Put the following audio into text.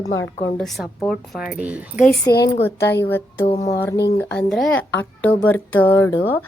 ಮಾಡಿಕೊಂಡು ಸಪೋರ್ಟ್ ಮಾಡಿ. ಗೈಸ್, ಏನು ಗೊತ್ತಾ, ಇವತ್ತು ಮಾರ್ನಿಂಗ್ ಅಂದರೆ ಅಕ್ಟೋಬರ್ 3.